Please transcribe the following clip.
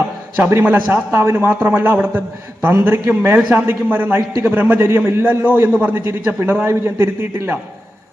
ശബരിമല ശാസ്താവിന് മാത്രമല്ല, അവിടുത്തെ തന്ത്രിക്കും മേൽശാന്തിക്കും വരെ നൈഷ്ഠിക ബ്രഹ്മചര്യം ഇല്ലല്ലോ എന്ന് പറഞ്ഞ് ചിരിച്ച പിണറായി വിജയൻ തിരുത്തിയിട്ടില്ല.